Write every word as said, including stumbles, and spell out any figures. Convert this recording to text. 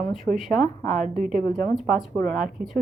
সরিষা আর দুই টেবিল চামচ পাঁচফোড়ন আর কিছু।